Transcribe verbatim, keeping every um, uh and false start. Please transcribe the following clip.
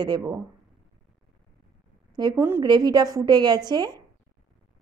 দেব। দেখুন গ্রেভিটা ফুটে গেছে।